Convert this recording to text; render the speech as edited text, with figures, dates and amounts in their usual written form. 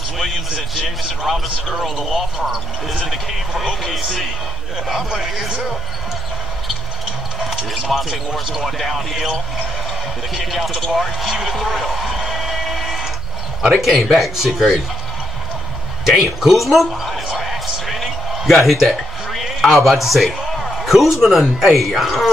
Williams and Jameson Robinson Earl, the law firm, is in the game for OKC. I'm playing against him. Here's Monte Morris going downhill. The kick out to Barton, cue the thrill. Oh, they came back. Shit crazy. Damn, Kuzma? You gotta hit that. I was about to say, Kuzma done, hey, I